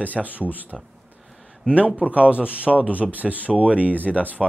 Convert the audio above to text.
Se assusta. Não por causa só dos obsessores e das formas.